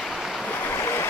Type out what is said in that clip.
(no speech)